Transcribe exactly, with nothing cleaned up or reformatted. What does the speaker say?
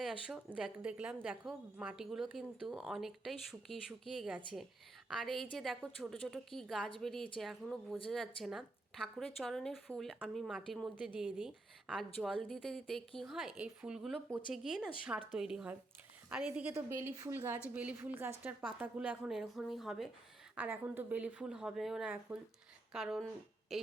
আসো দেখ দেখলাম দেখো মাটিগুলো কিন্তু অনেকটাই শুকিয়ে শুকিয়ে গেছে। আর এই যে দেখো ছোট ছোট কি গাছ বেরিয়েছে, এখনও বোঝা যাচ্ছে না। ঠাকুরের চরণের ফুল আমি মাটির মধ্যে দিয়ে দিই, আর জল দিতে দিতে কি হয়, এই ফুলগুলো পচে গিয়ে না সার তৈরি হয়। আর এদিকে তো বেলি ফুল গাছ, বেলি ফুল গাছটার পাতাগুলো এখন এরকমই হবে। আর এখন তো বেলি ফুল হবেও না এখন, কারণ এই।